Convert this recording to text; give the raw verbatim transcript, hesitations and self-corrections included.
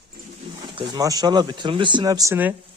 Kız maşallah bitirmişsin hepsini.